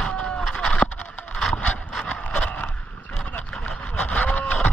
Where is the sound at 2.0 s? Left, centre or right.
Left.